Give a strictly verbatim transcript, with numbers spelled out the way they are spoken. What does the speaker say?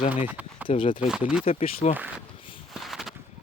Це вже третє літо пішло.